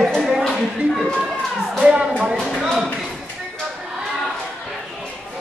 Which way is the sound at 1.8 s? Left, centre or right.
Right.